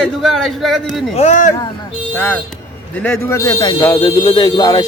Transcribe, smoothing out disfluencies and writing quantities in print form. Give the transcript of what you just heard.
এই দুটো 250 টাকা দিবি নি? হ্যাঁ, দিলে এই দুটো দে তাই। দিলে এগুলো 250।